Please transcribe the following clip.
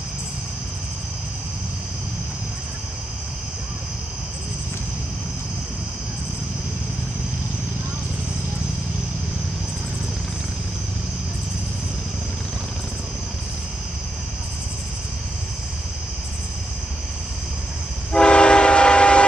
(no speech)